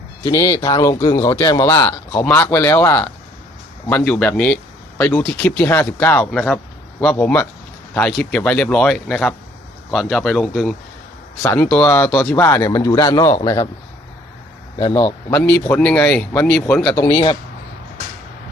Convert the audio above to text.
ทีนี้ทางโรงกลึงเขาแจ้งมาว่าเขา mark ไว้แล้วว่า มันอยู่แบบนี้ไปดูที่คลิปที่ 59 นะครับ ว่าผมอะถ่ายคลิปเก็บไว้เรียบร้อยนะครับ ก่อนจะเอาไปลงกลึง สันตัวที่ว่าเนี่ยมันอยู่ด้านนอกนะครับ ด้านนอกมันมีผลยังไง มันมีผลกับตรงนี้ครับ